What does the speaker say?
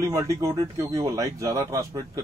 Multi coated क्योंकि वो light ज्यादा ट्रांसमिट।